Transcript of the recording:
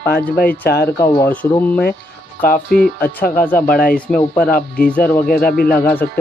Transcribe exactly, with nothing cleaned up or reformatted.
पाँच बाई चार का वॉशरूम में काफ़ी अच्छा खासा बड़ा है। इसमें ऊपर आप गीज़र वगैरह भी लगा सकते हो।